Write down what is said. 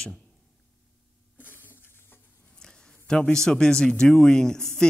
Don't be so busy doing things.